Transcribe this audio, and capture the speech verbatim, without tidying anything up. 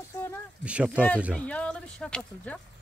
Sonra Bir şap atılacak. güzel Bir yağlı bir şap atılacak.